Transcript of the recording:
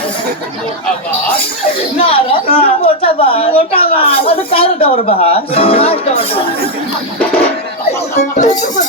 मोठा बात. ना रे, मोठा बास. मोठा बास. अरे काय रे डवर बास? काय डवर बास?